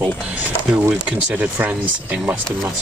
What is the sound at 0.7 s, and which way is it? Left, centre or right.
Speech, centre.